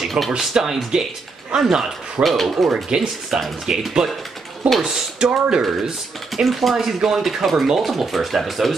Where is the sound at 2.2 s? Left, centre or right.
Centre.